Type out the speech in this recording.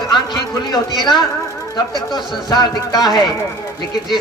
आंखें खुली होती है ना, तब तक तो संसार दिखता है, लेकिन।